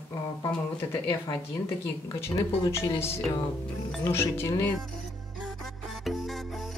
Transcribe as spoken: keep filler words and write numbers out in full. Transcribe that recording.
По-моему, вот это эф один. Такие кочаны получились внушительные.